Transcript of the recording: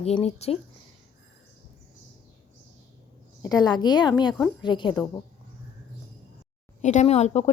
লাগিয়ে নিচ্ছি। এটা লাগিয়ে আমি এখন রেখে দেবো। এটা আমি অল্প করে।